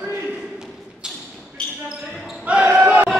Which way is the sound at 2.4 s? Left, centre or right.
Centre.